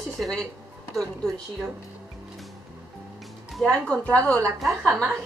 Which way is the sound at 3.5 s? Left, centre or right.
Centre.